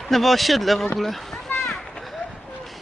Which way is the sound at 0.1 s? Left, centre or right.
Centre.